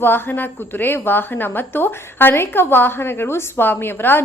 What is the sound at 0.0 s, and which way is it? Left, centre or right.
A woman's voice, left.